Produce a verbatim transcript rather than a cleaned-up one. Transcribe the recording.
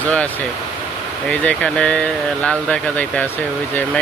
আছে। এই যে এখানে লাল দেখা যাইতে আছে, ওই যে।